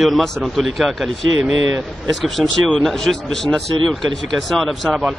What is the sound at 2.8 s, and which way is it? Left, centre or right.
Speech, centre.